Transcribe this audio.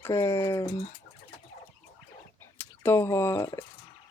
того.